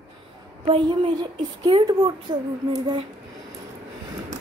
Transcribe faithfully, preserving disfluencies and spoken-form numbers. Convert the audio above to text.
पर ये मेरे स्केट बोर्ड ज़रूर मिल गए।